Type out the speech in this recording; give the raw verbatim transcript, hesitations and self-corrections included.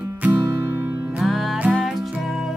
Not a